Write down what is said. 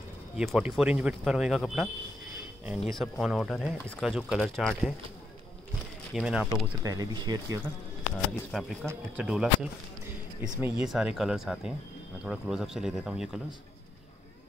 ये 44 inch width पर होएगा कपड़ा एंड ये सब ऑन ऑर्डर है। इसका जो कलर चार्ट है ये मैंने आप लोगों से पहले भी शेयर किया था इस फैब्रिक का। It's a Dola silk. इसमें ये सारे कलर्स आते हैं। मैं थोड़ा क्लोजअप से ले देता हूँ ये कलर्स।